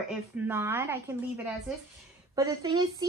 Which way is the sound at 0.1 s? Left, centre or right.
Centre.